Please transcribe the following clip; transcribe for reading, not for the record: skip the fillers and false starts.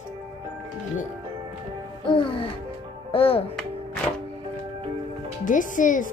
This is